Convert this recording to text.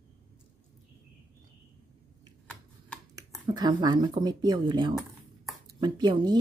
มะขามหวานมันก็ไม่เปรี้ยวอยู่แล้ว มันเปรี้ยวนิ